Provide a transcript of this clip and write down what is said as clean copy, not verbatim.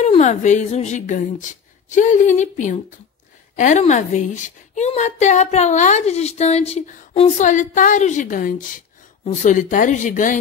Era uma vez um gigante, de Aline Pinto. Era uma vez, em uma terra para lá de distante, um solitário gigante. Um solitário gigante.